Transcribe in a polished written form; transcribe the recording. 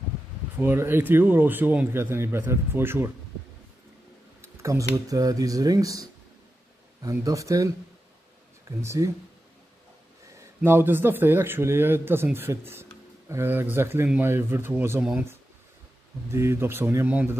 For 80 euros you won't get any better, for sure. It comes with these rings and dovetail, as you can see. Now this dovetail actually doesn't fit exactly in my Virtuoso mount, the Dobsonian mount that